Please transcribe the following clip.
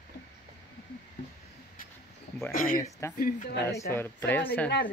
Bueno, ahí está la sorpresa.